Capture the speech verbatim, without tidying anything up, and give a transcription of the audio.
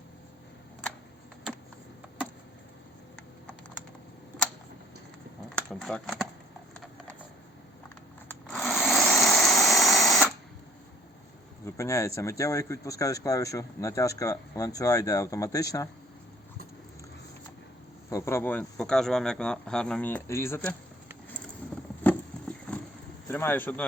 Контакт. Зупиняється миттєво, як відпускаєш клавішу. Натяжка ланцюга йде автоматична. Попробую, покажу вам, як вона гарно вміє різати. Тримаєш одною.